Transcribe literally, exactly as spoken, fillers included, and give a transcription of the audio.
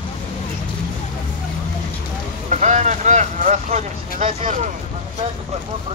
Уважаемые граждане, расходимся, не задерживаемся. Разрешайте проход.